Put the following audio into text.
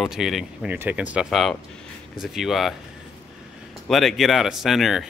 Rotating when you're taking stuff out, because if you let it get out of center,